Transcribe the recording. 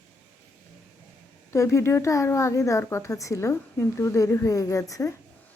তো এই ভিডিওটা আরও আগে দেওয়ার কথা ছিল, কিন্তু দেরি হয়ে গেছে।